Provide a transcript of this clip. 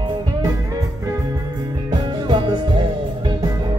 You understand?